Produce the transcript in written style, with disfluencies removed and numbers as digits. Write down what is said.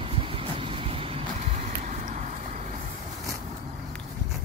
(no speech)